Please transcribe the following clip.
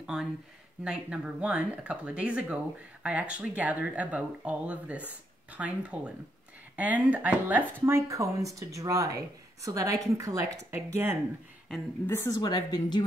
On night number one, a couple of days ago, I actually gathered about all of this pine pollen. And I left my cones to dry so that I can collect again. And this is what I've been doing.